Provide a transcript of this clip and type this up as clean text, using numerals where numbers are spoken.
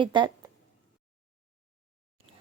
मिळतात.